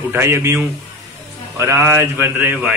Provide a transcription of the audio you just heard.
उठाई अभी हूँ और आज बन रहे भाई।